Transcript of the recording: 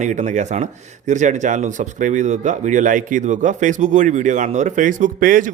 കിട്ടുന്ന കേസാണ്. തീർച്ചയായിട്ടും ചാനൽ ഒന്ന് സബ്സ്ക്രൈബ് ചെയ്ത് വെക്കുക, വീഡിയോ ലൈക്ക് ചെയ്ത് വെക്കുക. ഫേസ്ബുക്ക് വഴി വീഡിയോ കാണുന്നവർ ഫേസ്ബുക്ക് പേജ്.